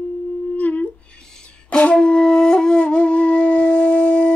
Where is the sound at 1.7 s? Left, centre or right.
Left.